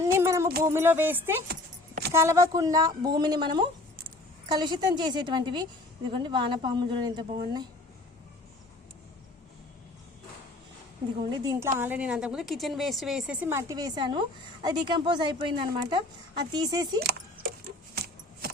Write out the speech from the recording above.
అన్నీ మనము భూమిలో వేస్తే కలవకుండా భూమిని మనము కలుషితం చేసేటువంటివి. ఇదిగోండి వానపాములు చూడండి ఎంత బాగున్నాయి. ఇదిగోండి దీంట్లో ఆల్రెడీ నేను అంతకుముందు కిచెన్ వేస్ట్ వేసేసి మట్టి వేసాను, అది డికంపోజ్ అయిపోయింది అనమాట. అది తీసేసి.